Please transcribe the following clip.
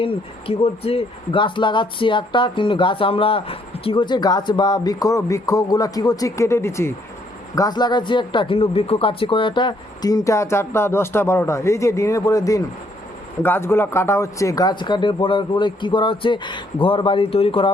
কী করছি? গাছ লাগাচ্ছি একটা, কিন্তু গাছ আমরা কী করছি? গাছ বা বৃক্ষগুলো কী করছি? কেটে দিচ্ছি। গাছ লাগাচ্ছি একটা, কিন্তু বৃক্ষ কাটছি কয়টা? তিনটা, চারটা, 10টা, 12টা। এই যে দিনের পরে দিন গাছগুলো কাটা হচ্ছে, গাছ কাটার পরে পরে কী করা হচ্ছে? ঘর বাড়ি তৈরি করা।